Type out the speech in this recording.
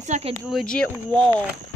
It's like a legit wall.